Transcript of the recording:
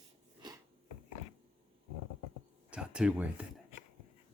자, 들고 해야 되네.